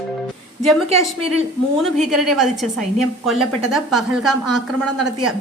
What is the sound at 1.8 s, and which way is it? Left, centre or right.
A woman's voice, centre.